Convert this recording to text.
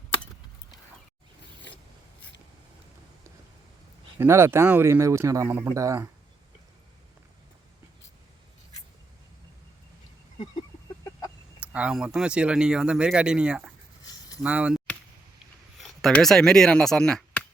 என்னடா தேங்காய் உரிய மாரி ஊற்றினாடா அந்த புண்டை. ஆ மொத்தம் வச்சுக்கல, நீங்கள் வந்த மாரி காட்டினீங்க. நான் வந்து விவசாயி மாரி இருக்கிறேன்டா சொன்னேன்.